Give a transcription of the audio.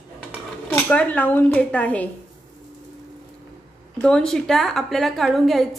Cooker लावून घेत आहे. 2 शिट्या आपल्याला काढून घ्यायचं.